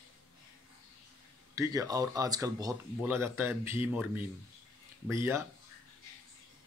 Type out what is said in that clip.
ठीक है। और आजकल बहुत बोला जाता है भीम और मीम। भैया।